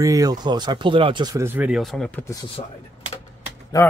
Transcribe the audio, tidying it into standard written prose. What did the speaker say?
Real close. I pulled it out just for this video, so I'm going to put this aside. All